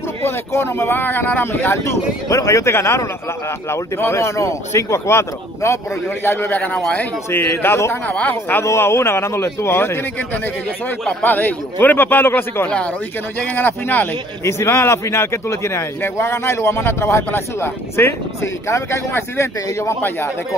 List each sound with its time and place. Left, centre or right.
0.2 s a man's voice: left
2.2 s a man's voice: left
8.1 s a man's voice: left
8.6 s a man's voice: left
11.2 s a man's voice: left
12.6 s a man's voice: centre
14.4 s a man's voice: left